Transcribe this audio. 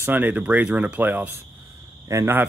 Sunday, the Braves are in the playoffs. And I have